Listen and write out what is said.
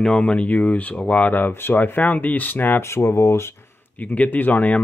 Know I'm going to use a lot of. So I found these SnapSwivels. You can get these on